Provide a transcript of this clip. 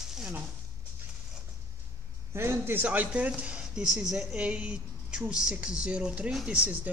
You know. And this iPad, this is a A2603. This is the